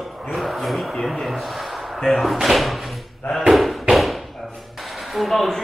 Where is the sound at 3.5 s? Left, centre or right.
Centre.